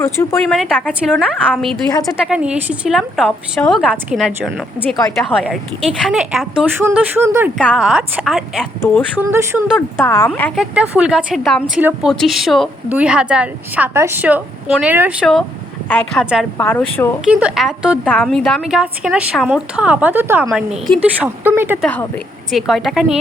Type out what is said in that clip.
প্রচুর পরিমাণে টাকা ছিল না, আমি 2000 টাকা নিয়ে এসেছিলাম টপ সহ গাছ কেনার জন্য, যে কয়টা হয় আর কি। এখানে এত সুন্দর সুন্দর গাছ আর এত সুন্দর সুন্দর দাম। এক একটা ফুল গাছের দাম ছিল 2500, 2000, 2700, 1500, 1000, 1200। কিন্তু এত দামি দামি গাছ কেনার সামর্থ্য আপাতত আমার নেই, কিন্তু শখ তো মেটাতে হবে। যে কয় টাকা নিয়ে।